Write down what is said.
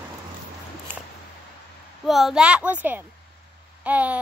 Well, that was him.